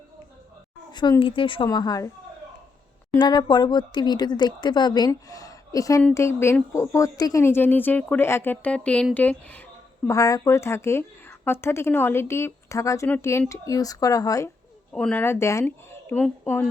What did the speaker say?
সঙ্গীতের সমাহার। আপনারা পরবর্তী ভিডিওতে দেখতে পাবেন, এখানে দেখবেন প্রত্যেকে নিজের নিজের করে এক একটা টেন্টে ভাড়া করে থাকে। অর্থাৎ এখানে অলরেডি থাকার জন্য টেন্ট ইউজ করা হয়, ওনারা দেন এবং।